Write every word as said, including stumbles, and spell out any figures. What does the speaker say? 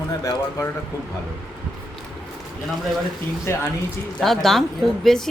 মনে হয় ব্যবহার করাটা খুব ভালো। এই জন্য আমরা এবারে তিনটে আনিয়েছি। তার দাম খুব বেশি।